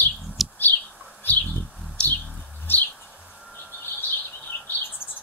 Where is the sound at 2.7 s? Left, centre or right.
Left.